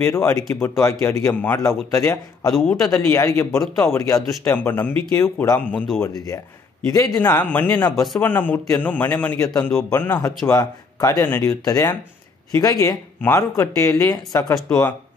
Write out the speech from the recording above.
ಬೇರು, ಅಡಿಕೆ ಬೊಟ್ಟು ಹಾಕಿ ಅಡುಗೆ ಮಾಡಲಾಗುತ್ತದೆ. ಅದು ಊಟದಲ್ಲಿ ಯಾರಿಗೆ ಬರುತ್ತೋ ಅವರಿಗೆ ಅದೃಷ್ಟ ಎಂಬ ನಂಬಿಕೆಯೂ ಕೂಡ ಮುಂದುವರೆದಿದೆ. ಇದೇ ದಿನ ಮಣ್ಣಿನ ಬಸವಣ್ಣ ಮೂರ್ತಿಯನ್ನು ಮನೆ ಮನೆಗೆ ತಂದು ಬಣ್ಣ ಹಚ್ಚುವ ಕಾರ್ಯ ನಡೆಯುತ್ತದೆ. ಹೀಗಾಗಿ ಮಾರುಕಟ್ಟೆಯಲ್ಲಿ ಸಾಕಷ್ಟು.